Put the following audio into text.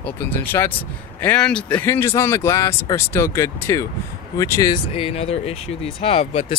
Opens and shuts, and the hinges on the glass are still good too, which is another issue these have, but the